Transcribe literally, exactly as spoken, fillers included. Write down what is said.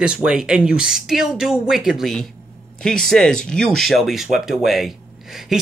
This way and you still do wickedly, he says you shall be swept away. He